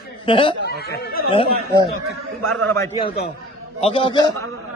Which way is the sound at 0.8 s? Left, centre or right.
Left.